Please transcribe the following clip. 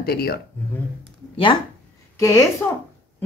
Anterior. ¿Ya? Que eso.